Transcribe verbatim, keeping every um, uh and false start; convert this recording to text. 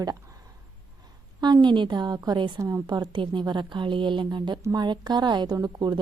അങ്ങനെ ഇതാ കുറേ സമയം പുറത്തിരുന്ന് ഇവരുടെ കളിയെല്ലാം കണ്ട്, മഴക്കാറായതുകൊണ്ട് കൂടുതൽ.